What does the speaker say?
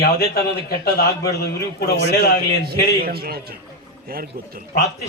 ಯಾವುದೇ ತರಹದ ಕೆಟ್ಟದಾಗಬಾರ್ದು, ಇವರಿಗೂ ಕೂಡ ಒಳ್ಳೇದಾಗಲಿ ಅಂತ ಹೇಳಿ ಯಾರಿಗೂ ಗೊತ್ತಿಲ್ಲ. ಪ್ರಾರ್ಥಿಸಿ.